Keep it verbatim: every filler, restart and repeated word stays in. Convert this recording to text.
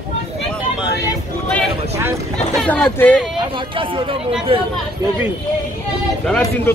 Pesanga te. Kevin. Zala tindo.